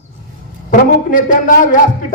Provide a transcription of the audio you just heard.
प्रमुख नेत्यांना व्यासपीठ.